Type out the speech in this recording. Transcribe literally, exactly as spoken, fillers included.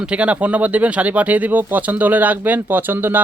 ঠিকানা, ফোন নম্বর দিবেন, শাড়ি পাঠিয়ে দিব। পছন্দ হলে রাখবেন, পছন্দ না।